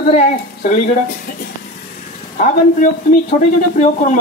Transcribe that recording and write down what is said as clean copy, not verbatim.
तरी आहे सगळीकडं. हा पण प्रयोग तुम्ही छोटे छोटे प्रयोग करून.